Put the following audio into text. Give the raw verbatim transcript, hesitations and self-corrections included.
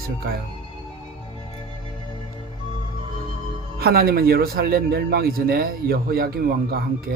있을까요? 하나님은 예루살렘 멸망 이전에 여호야김 왕과 함께